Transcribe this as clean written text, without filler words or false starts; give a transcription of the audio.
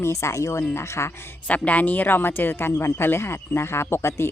เมษายนนะคะ สัปดาห์นี้เรามาเจอกันวันพฤหัสนะคะ ปกติ